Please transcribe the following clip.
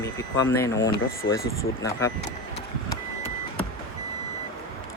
มีพลิกคว่ำแน่นอน รถสวยสุดๆนะครับ